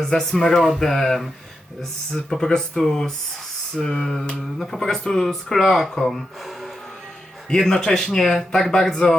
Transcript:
Ze smrodem, po prostu z kloaką. Jednocześnie tak bardzo